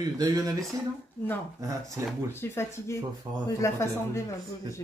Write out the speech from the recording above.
T'as eu un AVC, non? Non. Ah, c'est la boule. Je suis fatiguée. Faut que je la fasse enlever, ma boule.